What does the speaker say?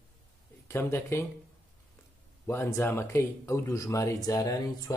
کەم دەکەین و ئەنجامەکەی ئەو دوو ژمارەی جارانی چوار.